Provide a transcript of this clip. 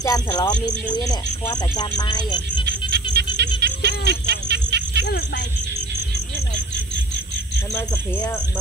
ចានសឡមានមួយនេះខ្វះតែចានបាយឯង ខ្ញុំមិនបែក ហើយមើលសភា។